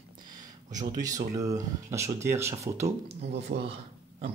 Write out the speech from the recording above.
Aujourd'hui sur la chaudière Chaffoteaux, on va voir un